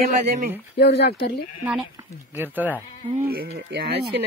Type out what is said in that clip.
Every ಜಾಗ ತರ್ಲಿ ನಾನೇ. ಇರ್ತದ.